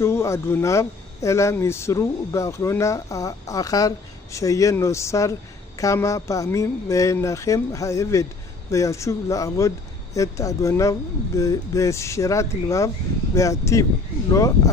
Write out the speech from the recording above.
אדוניו, אלא מסרו ובאחרונה אחר שיהיה נוסר כמה פעמים וינחם העבד וישוב לעבוד את אדוניו בישרת לבב ויטיב לו.